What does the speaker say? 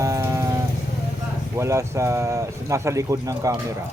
Wala sa nasa likod ng camera.